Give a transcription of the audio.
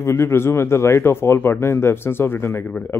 Will be presumed as the right of all partner in the absence of written agreement.